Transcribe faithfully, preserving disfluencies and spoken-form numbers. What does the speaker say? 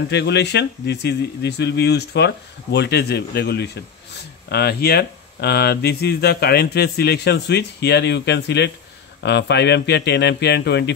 Regulation. This is this will be used for voltage regulation. Uh, here uh, this is the current trace selection switch. Here you can select uh, five ampere, ten ampere and twenty.